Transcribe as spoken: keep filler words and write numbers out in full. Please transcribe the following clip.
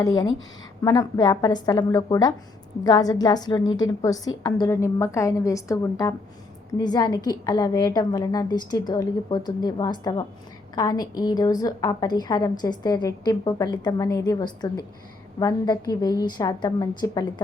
అని మనం వ్యాపార స్థలంలో కూడా గాజు గ్లాసులో నీటిని పోసి అందులో నిమ్మకాయని వేస్తూ ఉంటాం. నిజానికి అలా వేయటం వలన దిష్టి తొలగిపోతుంది వాస్తవం. కానీ ఈరోజు ఆ పరిహారం చేస్తే రెట్టింపు ఫలితం అనేది వస్తుంది. వందకి వెయ్యి శాతం మంచి ఫలితం.